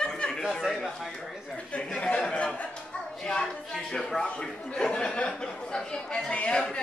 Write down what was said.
Does that say about how you raise her? She's your property. And Naomi.